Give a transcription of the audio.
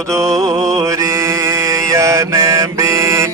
ദൂരിയ നബി.